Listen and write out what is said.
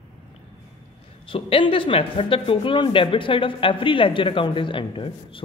So in this method, the total on debit side of every ledger account is entered.